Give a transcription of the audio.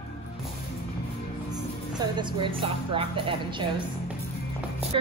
So this weird soft rock that Evan chose.